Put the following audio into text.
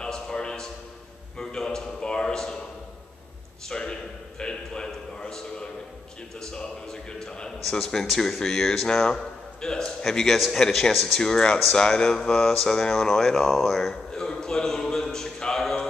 House parties, moved on to the bars, and started getting paid to play at the bars. So we were like, keep this up. It was a good time. So it's been 2 or 3 years now? Yes. Have you guys had a chance to tour outside of Southern Illinois at all, or? Yeah, we played a little bit in Chicago.